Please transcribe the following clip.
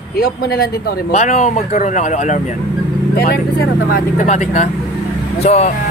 I-off mo na lang din tong remote. Paano magkaroon ng alarm yan? May alarm to, sir, automatic. Automatic na? So,